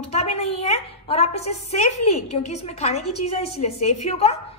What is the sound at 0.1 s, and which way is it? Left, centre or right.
A woman's voice, centre.